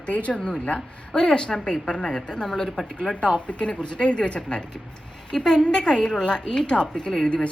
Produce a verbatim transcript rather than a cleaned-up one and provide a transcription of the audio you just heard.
പ്രത്യേകിച്ചൊന്നുമില്ല, ഒരു കഷ്ണം പേപ്പറിനകത്ത് നമ്മളൊരു പർട്ടിക്കുലർ ടോപ്പിക്കിനെ കുറിച്ചിട്ട് എഴുതി വെച്ചിട്ടുണ്ടായിരിക്കും. ഇപ്പം എന്റെ കയ്യിലുള്ള ഈ ടോപ്പിക്കിൽ എഴുതി വെച്ച.